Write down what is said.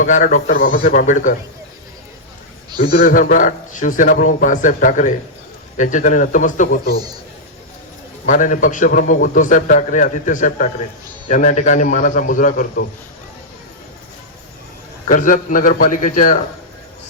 Doctor Babasaheb Ambedkar, Hindu सम्राट शिवसेना प्रमुख बाळासाहेब ठाकरे यांच्या चरणी नतमस्तक होतो. माननीय पक्षप्रमुख उद्धवसाहेब ठाकरे, आदित्यसाहेब ठाकरे यांना या ठिकाणी मानाचा मुजरा करतो. कर्जत नगरपालिकेच्या.